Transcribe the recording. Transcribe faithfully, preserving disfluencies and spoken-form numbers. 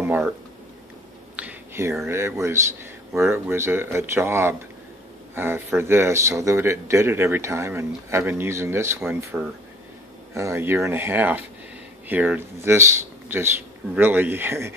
Mart here. It was where it was a, a job uh, for this, although it did it every time, and I've been using this one for uh, a year and a half here. This just really